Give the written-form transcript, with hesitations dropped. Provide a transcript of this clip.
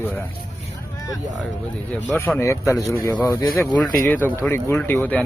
આવી બધી છે. 241 રૂપિયા ભાવ થયો છે. ગુલટી જોઈએ તો થોડી ગુલટી હોતી.